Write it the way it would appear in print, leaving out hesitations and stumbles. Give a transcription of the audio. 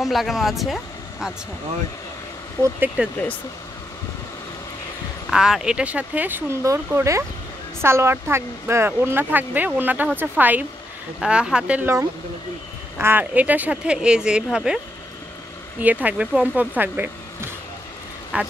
লাগানো আছে। আচ্ছা, প্রত্যেকটা ড্রেস। আর এটার সাথে সুন্দর করে সালোয়ার থাকবে, ওড়না থাকবে। ওড়নাটা হচ্ছে 5 হাতের লং। আর এটার সাথে এই যে এইভাবে ইয়ে থাকবে, পম পম থাকবে। আচ্ছা।